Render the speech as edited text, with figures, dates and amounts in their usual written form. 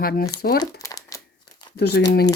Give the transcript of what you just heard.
Гарний сорт. Дуже він мені